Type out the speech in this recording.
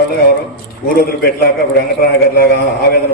ఎవరు ఊరు వదిలిపెట్టలేక ఇప్పుడు వెంకటరాయ గారి లాగా ఆవేదన.